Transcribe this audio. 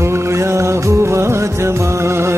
खोया हुआ जमाल।